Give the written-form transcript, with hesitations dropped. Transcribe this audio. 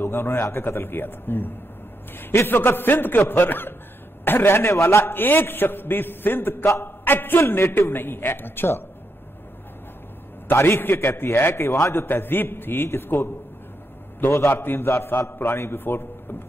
लोग हैं, उन्होंने आके कत्ल किया था। इस वक्त सिंध के ऊपर रहने वाला एक शख्स भी सिंध का एक्चुअल नेटिव नहीं है। अच्छा। तारीख ये कहती है कि वहां जो तहजीब थी, जिसको 2000-3000 साल पुरानी बिफोर।